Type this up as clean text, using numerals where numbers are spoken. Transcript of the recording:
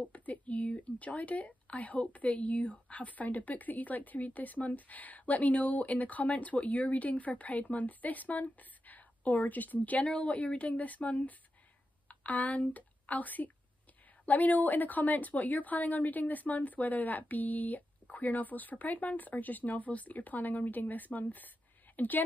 Hope that you enjoyed it. I hope that you have found a book that you'd like to read this month. Let me know in the comments what you're reading for Pride Month this month, or just in general what you're reading this month. And I'll see. Let me know in the comments what you're planning on reading this month, whether that be queer novels for Pride Month or just novels that you're planning on reading this month in general.